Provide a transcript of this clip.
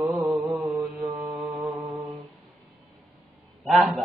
به به.